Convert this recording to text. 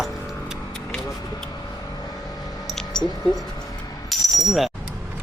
คุ้ม คุ้ม คุ้มแหละ